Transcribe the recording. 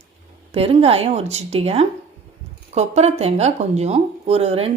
பெருங்காயம் ஒரு சிட்டிகை, கொப்பரை தேங்காய் கொஞ்சம், ஒரு 2.